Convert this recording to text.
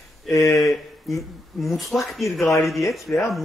Mutlak bir galibiyet veya